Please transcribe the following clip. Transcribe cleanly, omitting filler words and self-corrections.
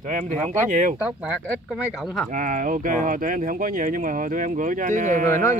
Tụi em thì không có nhiều. Tóc bạc ít có mấy cộng hả? À ok, thôi tụi em thì không có nhiều nhưng mà thôi tụi em gửi cho anh. Chứ nhiều người nói.